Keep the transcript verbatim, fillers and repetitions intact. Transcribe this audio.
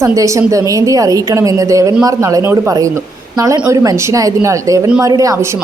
സന്ദേശം ദമയന്തിയെ അറിയിക്കണമെന്ന് ദേവന്മാർ നളനോട് പറയുന്നു. നളൻ ഒരു മനുഷ്യനായതിനാൽ ദേവന്മാരുടെ ആവശ്യം.